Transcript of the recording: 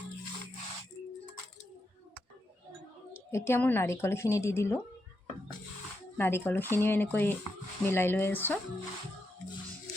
এতিয়া মই নাৰিকলখিনি দি দিলোঁ। নাৰিকলখিনিও এনেকৈ মিলাই লৈ আছোঁ।